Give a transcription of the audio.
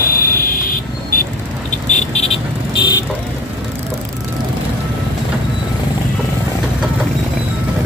(no speech)